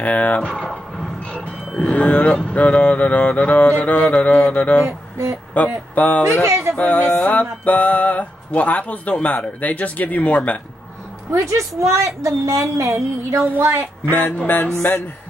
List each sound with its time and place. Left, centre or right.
0.0 s speech: left
1.8 s mantra: centre
4.8 s a sound: right
5.5 s a sound: left
6.8 s music: left
11.3 s a woman's voice: right
14.1 s mantra: left
14.8 s mantra: left